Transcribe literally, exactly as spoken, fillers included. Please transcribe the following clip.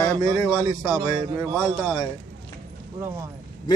मेरे वालिद साहब है, मेरे वालदा है। पूरा वहाँ है।